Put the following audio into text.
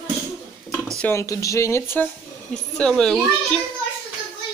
Все, он тут женится из целой утки.